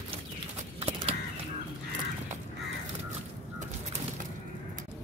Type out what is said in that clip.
(no speech)